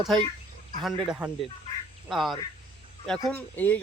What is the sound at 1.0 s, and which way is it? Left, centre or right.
Speech, centre.